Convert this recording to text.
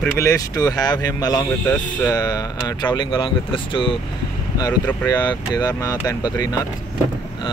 Privilege to have him along with us, traveling along with us to Rudraprayag, Kedarnath and Badrinath.